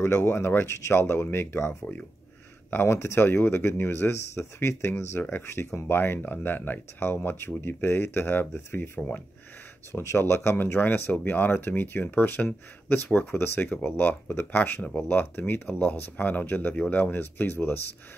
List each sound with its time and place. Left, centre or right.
0.0 s speech: left